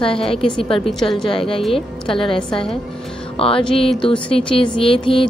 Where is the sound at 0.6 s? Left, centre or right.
Left.